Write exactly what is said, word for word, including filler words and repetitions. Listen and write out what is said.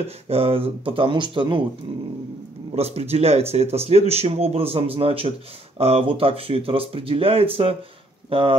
Потому что, ну, распределяется это следующим образом, значит, вот так все это распределяется.